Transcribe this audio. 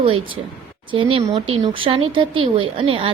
હોય છે, જેને મોટી નુકસાની થતી હોય અને આ.